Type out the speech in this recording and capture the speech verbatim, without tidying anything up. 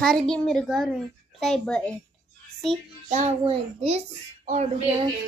How to get me the golden play button. See, y'all win this or begin.